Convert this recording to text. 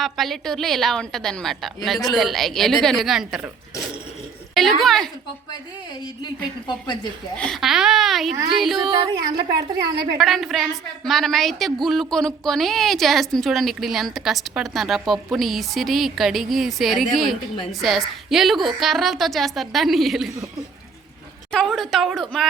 పల్లెటూరులో ఇలా ఉంటది అనమాట. ఎలుగు అని అంటారు. ఎలుగు. పప్పు అది ఇడ్లీలు పెట్టిన పప్పు అని చెప్పా. ఇడ్లీలు. ఎండలో పెడతారు, ఎండలో పెడతారు. చూడండి ఫ్రెండ్స్, మనమైతే గుళ్ళు కొనుక్కొని చేస్తాం. చూడండి ఇక్కడ వీళ్ళు ఎంత కష్టపడుతున్నారు. ఆ పప్పుని ఇసిరి కడిగి సెరిగి చేస్తారు. ఎలుగు కర్రలతో చేస్తారు దాన్ని ఎలుగు. తౌడు తౌడు మా.